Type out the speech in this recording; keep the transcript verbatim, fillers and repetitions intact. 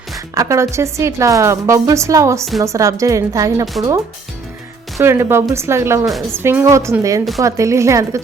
అక్కడ వచ్చేసి ఇట్లా బబుల్స్లా వస్తుంది. ఒకసారి అబ్జర్వ్ చేయండి తాగినప్పుడు. చూడండి, బబుల్స్లా ఇట్లా స్వింగ్ అవుతుంది. ఎందుకో అది తెలియలే, అందుకే.